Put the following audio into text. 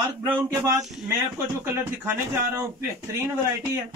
Dark brown के बाद मैं आपको जो कलर दिखाने जा रहा हूँ बेहतरीन वैरायटी है।